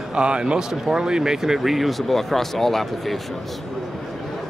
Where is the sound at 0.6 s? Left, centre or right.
Centre.